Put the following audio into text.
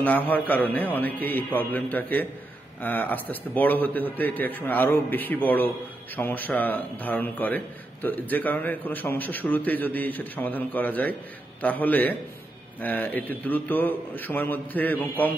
না হওয়ার কারণে অনেকেই এই প্রবলেমটাকে আস্তে আস্তে বড় হতে হতে এটি একসময় আরও বেশি বড় সমস্যা ধারণ করে। তো যে কারণে কোনো সমস্যা শুরুতেই যদি সেটা সমাধান করা যায় তাহলে এটি দ্রুত সময়ের মধ্যে এবং কম